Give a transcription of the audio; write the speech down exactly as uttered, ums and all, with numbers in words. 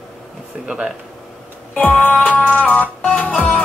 Let's see, go back.